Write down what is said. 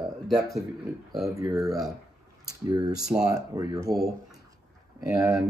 depth of your slot or your hole. And